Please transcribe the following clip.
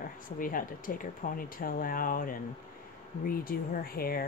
So we had to take her ponytail out and redo her hair.